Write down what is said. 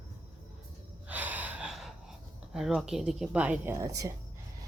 আর Rocky এদিকে বাইরে আছে।